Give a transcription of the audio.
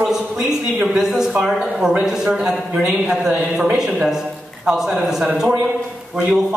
Please leave your business card or register your name at the information desk outside of the sanatorium, where you will find.